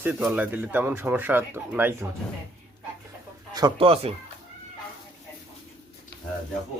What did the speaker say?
তো আল্লাহ দিলে তেমন সমস্যা তো নাই তো, শক্ত আছে। হ্যাঁ দেখো।